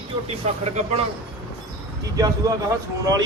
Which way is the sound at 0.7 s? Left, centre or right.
Centre.